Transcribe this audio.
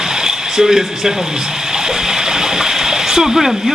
Silly as it sounds. So Graham,